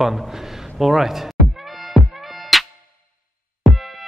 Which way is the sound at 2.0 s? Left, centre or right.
Centre.